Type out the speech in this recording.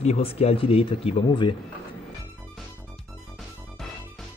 Rosquear direito aqui, vamos ver.